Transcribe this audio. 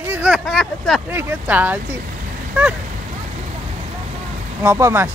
Iki kurang ajar iki caci. Ngopo, Mas?